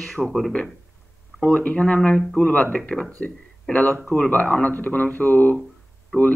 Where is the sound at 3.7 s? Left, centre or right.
Left.